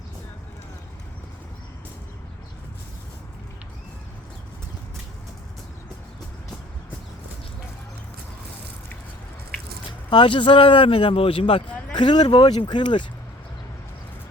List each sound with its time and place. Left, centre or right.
10.1 s speech: left
11.9 s speech: left